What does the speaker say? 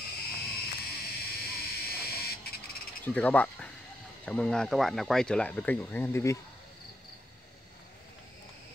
Xin chào các bạn, chào mừng các bạn đã quay trở lại với kênh của Khánh Hân TV.